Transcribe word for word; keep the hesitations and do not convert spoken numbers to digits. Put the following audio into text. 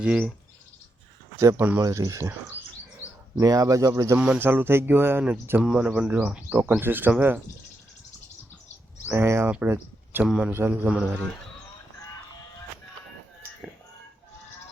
જે તે પણ મળી રહી છે. ને આ બાજુ આપણે જમવાનું ચાલુ થઈ ગયું છે અને જમવાનું પણ જો ટોકન સિસ્ટમ છે. ને અહીંયા આપણે જમવાનું ચાલુ જમણવારી.